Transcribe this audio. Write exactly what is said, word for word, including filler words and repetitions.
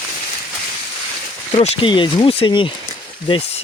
Трошки є гусені, десь.